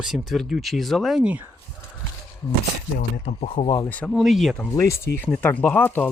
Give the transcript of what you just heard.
Зовсім твердючі і зелені. Ось, де вони там поховалися. Ну, вони є там в листі, їх не так багато, але.